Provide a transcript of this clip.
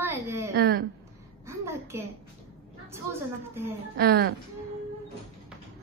前で、うん。なんだっけ、蝶じゃなくて。うん。